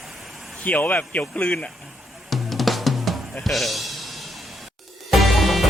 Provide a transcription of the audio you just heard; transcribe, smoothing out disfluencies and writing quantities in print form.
เขียวแบบเขียวกลืนอ่ะ เออ